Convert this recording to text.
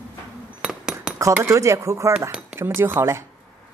烤的中间空空的，这么就好了。